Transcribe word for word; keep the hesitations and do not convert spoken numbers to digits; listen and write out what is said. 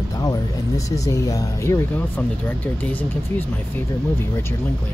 A dollar. And this is a, uh, here we go, from the director of Dazed and Confused, my favorite movie, Richard Linklater.